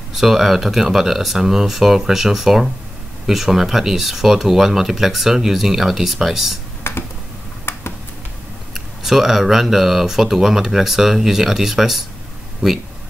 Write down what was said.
So I will talking about the assignment for question 4, which for my part is 4 to 1 multiplexer using LTspice. So I'll run the 4 to 1 multiplexer using LTspice with